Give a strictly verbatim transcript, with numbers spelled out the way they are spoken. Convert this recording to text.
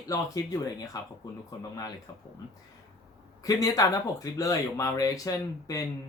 รอคลิปอยู่อะไรเงี้ยครับ ขอบคุณทุกคนมากๆเลยครับผม คลิปนี้ตามหน้าปกคลิปเลยหยกมา reaction เป็น